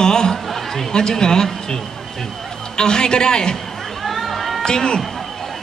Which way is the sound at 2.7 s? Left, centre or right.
Left.